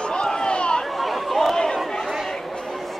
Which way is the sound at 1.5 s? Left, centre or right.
Left.